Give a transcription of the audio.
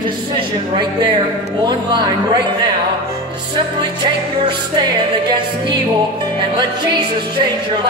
Decision right there, online, right now, to simply take your stand against evil and let Jesus change your life.